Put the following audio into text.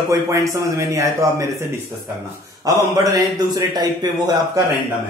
कोई पॉइंट समझ में नहीं आए तो आप मेरे से डिस्कस करना। अब हम बढ़ रहे हैं दूसरे टाइप पे, वो है आपका रैंडम।